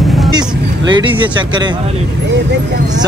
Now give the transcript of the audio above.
Ladies ये check करें।